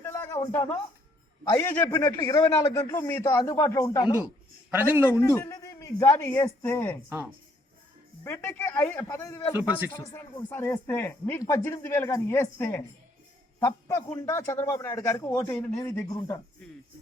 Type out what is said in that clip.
బిడ్డలాగా ఉంటాను. అయ్యే చెప్పినట్లు 24 గంటలు మీతో అందుబాటులో ఉంటాను. ఉండు, ప్రజల్లో ఉండు. మీకు కానీ వేస్తే బిడ్డకి 15,000 సూపర్ 6. సంవత్సరానికి ఒకసారి వేస్తే, మీకు 18,000 కానీ వేస్తే తప్పకుండా చంద్రబాబు నాయుడు గారికి ఓటేయని నేను దగ్గర ఉంటాను.